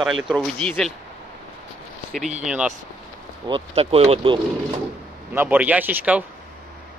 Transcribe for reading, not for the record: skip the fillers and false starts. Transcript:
Литровый дизель. В середине у нас вот такой вот был набор ящичков.